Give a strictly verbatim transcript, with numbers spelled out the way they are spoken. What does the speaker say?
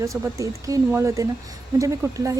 सोबत ती इतकी इन्वॉल्व होते ना, म्हणजे मी कुठलाही.